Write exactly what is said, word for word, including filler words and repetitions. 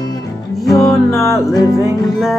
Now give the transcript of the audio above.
You're not living.